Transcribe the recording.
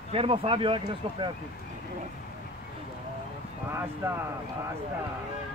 Fermo Fabio, che siamo scoperti. Basta, basta.